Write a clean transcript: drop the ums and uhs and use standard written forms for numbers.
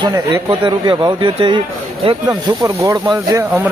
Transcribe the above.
171 રૂપિયા ભાવ થયો છે. એ એકદમ સુપર ગોળ માલ છે.